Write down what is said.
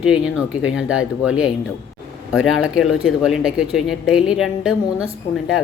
കഴിഞ്ഞ് നോക്കിക്കഴിഞ്ഞാൽ ഇതാ ഇതുപോലെ ആയിണ്ടാവും. ഒരാളൊക്കെ ഉള്ളു വെച്ച് ഇതുപോലെ ഉണ്ടാക്കി വെച്ച് കഴിഞ്ഞാൽ ഡെയിലി 2-3 സ്പൂണിന്റെ.